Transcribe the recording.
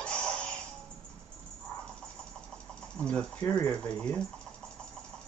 The ferry over here.